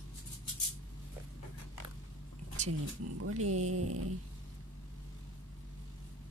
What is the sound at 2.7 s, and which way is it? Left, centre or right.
Speech, right.